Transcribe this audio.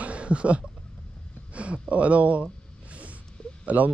Oh non. Alors.